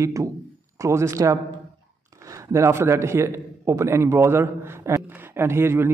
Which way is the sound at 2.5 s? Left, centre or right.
Right.